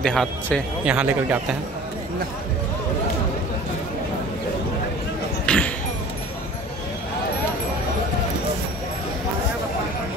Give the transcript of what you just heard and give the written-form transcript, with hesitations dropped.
देहात से यहाँ लेकर के आते हैं।